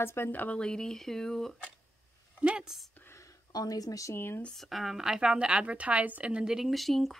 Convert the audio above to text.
Husband of a lady who knits on these machines. I found it advertised in the Knitting Machine.